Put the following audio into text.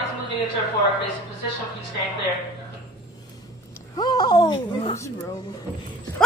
Moving into a forward-facing position, please stand clear. Oh! Bro.